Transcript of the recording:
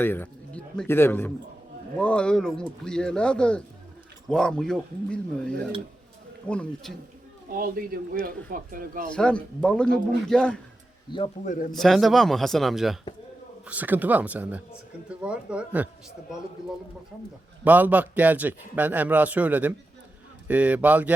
Yere. Gidebileyim. Gitmek lazım. Var öyle umutlu yerler de var mı yok mu bilmiyorum yani. Onun için Aldıydım bu ya ufakları kaldı. Sen balını bul gel, yapıveren. Sende var mı Hasan amca? Sıkıntı var mı sende? Sıkıntı var da işte balı bulalım bakalım da. Bal bak gelecek. Ben Emrah'a söyledim. Bal.